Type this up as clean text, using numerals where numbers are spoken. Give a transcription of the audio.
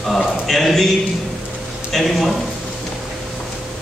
Envied anyone?